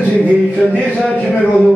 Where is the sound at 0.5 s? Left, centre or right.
Left.